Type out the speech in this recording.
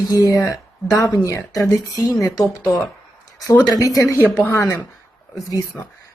Є давнє, традиційне, тобто слово "традиція" не є поганим, звісно.